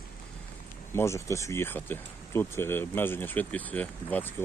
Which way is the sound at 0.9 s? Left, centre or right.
Centre.